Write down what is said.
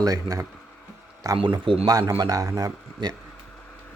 เลยนะครับ ตามอุณหภูมิบ้านธรรมดานะครับ เนี่ย